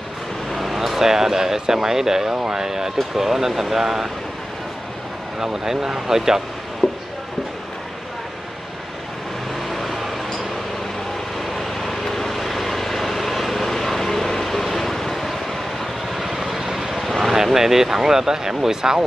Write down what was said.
Xe máy để ở ngoài trước cửa nên thành ra mình thấy nó hơi chật. Hẻm này đi thẳng ra tới hẻm 16.